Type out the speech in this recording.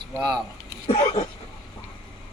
Wow.